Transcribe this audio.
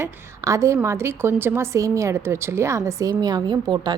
அதே மாதிரி கொஞ்சமாக சேமியா எடுத்து வச்சு இல்லையா, அந்த சேமியாவையும் போட்டாச்சு.